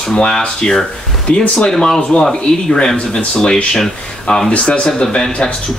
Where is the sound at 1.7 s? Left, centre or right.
Centre.